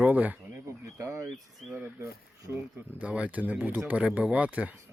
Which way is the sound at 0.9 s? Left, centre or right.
Right.